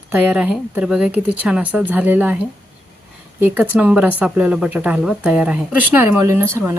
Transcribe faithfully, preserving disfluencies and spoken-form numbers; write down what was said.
तयार आहे. तर बघा किती छान असा झालेला आहे. एकच नंबर असा आपल्याला बटाटा हलवा तयार आहे. कृष्ण हरी माऊलींना सर्वांना.